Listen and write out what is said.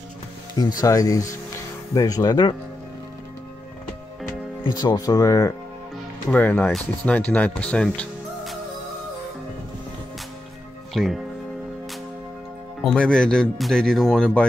Inside is beige leather. It's also very, very nice. It's 99% clean. Or maybe they didn't want to buy.